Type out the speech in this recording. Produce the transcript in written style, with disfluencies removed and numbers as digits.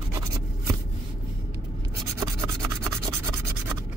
(no speech)